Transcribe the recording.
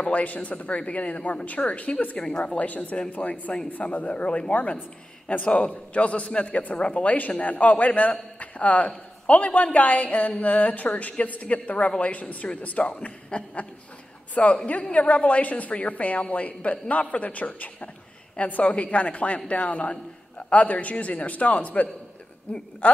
Revelations at the very beginning of the Mormon Church. He was giving revelations and influencing some of the early Mormons. And so Joseph Smith gets a revelation then. Oh, wait a minute. Only one guy in the church gets to get the revelations through the stone. So you can get revelations for your family, but not for the church. And so he kind of clamped down on others using their stones. But